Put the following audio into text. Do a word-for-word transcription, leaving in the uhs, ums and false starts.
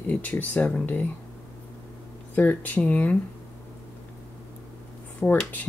E two seventy, thirteen, fourteen.